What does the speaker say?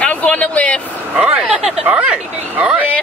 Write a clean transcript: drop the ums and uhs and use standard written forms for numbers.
I'm going to Lyft. All right. All right. All right.